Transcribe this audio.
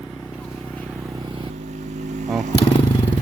เอา